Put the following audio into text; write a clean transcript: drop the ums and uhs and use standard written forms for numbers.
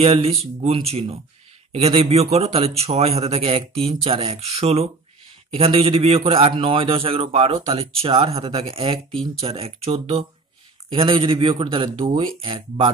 42 গুণ চিহ্ন, এখান থেকে বিয়োগ করো তাহলে 6 হাতে থাকে 1 3 4 1 16। এখান থেকে যদি বিয়োগ করে 8 9 10 11 12, তাহলে 4 হাতে থাকে 1 3 4 1 14। এখান থেকে যদি বিয়োগ করি তাহলে 2 1 12।